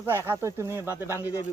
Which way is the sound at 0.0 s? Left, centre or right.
Centre.